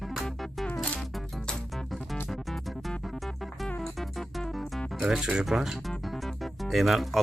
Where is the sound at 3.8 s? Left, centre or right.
Centre.